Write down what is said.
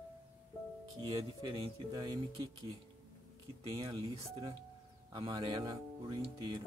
Que é diferente da MQQ, que tem a listra amarela por inteiro.